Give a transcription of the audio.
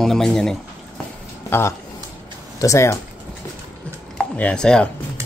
Naman yan eh. Ah. Ito sa'yo. Ayan, sa'yo.